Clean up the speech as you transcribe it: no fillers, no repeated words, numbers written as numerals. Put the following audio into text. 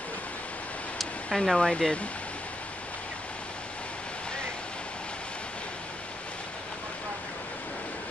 I know I did.